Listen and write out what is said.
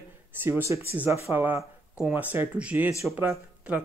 Se você precisar falar com uma certa urgência ou para tratar.